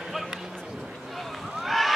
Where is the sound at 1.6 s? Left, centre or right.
Centre.